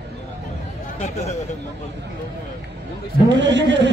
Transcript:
Duŋ ë kë.